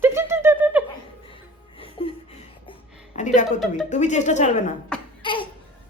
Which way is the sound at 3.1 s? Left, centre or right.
Left.